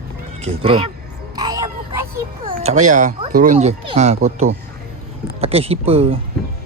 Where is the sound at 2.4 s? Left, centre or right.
Centre.